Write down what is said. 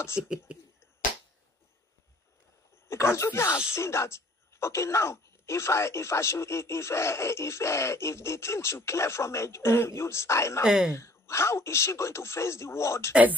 Because Junior has seen that, okay, now, if the thing should clear from a youth's eye now, how is she going to face the world?